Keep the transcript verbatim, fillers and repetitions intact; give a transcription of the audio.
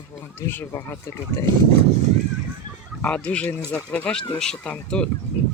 Дуже багато людей. А дуже не запливеш, тому що там то.